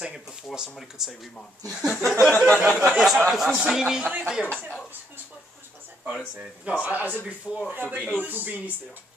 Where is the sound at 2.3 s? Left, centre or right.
Left.